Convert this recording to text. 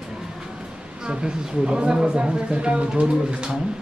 So this is where the owner of the home spent the majority of his time.